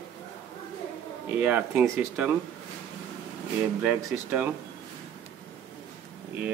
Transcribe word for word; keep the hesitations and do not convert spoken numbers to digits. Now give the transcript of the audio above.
ये earthing system, ये brake system, ये।